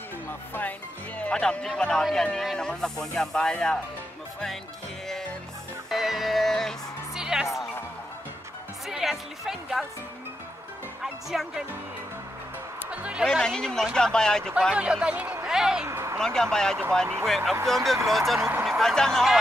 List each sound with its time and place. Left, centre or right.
0.6 s speech: left
5.9 s music: centre
7.2 s music: centre
8.8 s speech: centre
11.0 s speech: centre
12.9 s speech: centre
13.2 s speech: centre
14.7 s speech: centre
15.4 s a sound: centre
15.9 s a sound: right
16.2 s speech: centre